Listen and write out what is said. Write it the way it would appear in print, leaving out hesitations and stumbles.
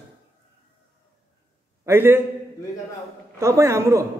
अहिले तपाईँ हाम्रो।